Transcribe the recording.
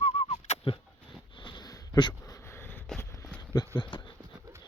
Höşo.